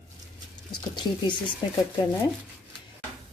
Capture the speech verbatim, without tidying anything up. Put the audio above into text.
इसको three pieces में cut करना है।